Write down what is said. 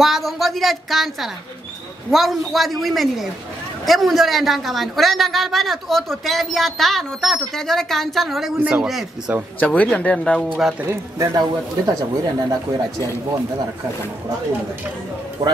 Wathongothire kansara, wathi women rep. Imunthi urenda ngavana. Urenda ngavana ututethia ata, na utatutethia uri kansara na uri women rep? Isawa. Chabwiria ndenda uga atiri, ndenda uga, ndita Chabwiria ndenda kwira aciari bonthe Tharaka kana kuria kunthe. Kuria.